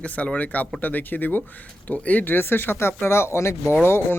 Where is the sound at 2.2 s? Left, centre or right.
Left.